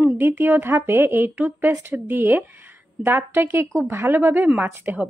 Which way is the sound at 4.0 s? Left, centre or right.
Right.